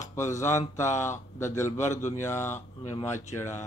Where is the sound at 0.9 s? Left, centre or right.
Left.